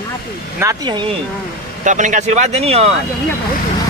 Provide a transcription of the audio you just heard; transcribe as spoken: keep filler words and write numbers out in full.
नाती हई, तो अपने के आशीर्वाद देनी हो। बहुत।